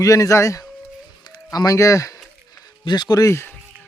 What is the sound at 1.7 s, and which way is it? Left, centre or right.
Speech, left.